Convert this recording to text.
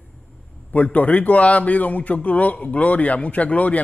Puerto Rico ha habido mucha gloria.